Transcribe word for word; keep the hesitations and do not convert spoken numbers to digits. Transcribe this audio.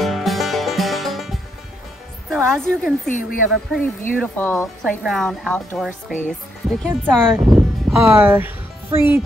So as you can see, we have a pretty beautiful playground outdoor space. The kids are, are free.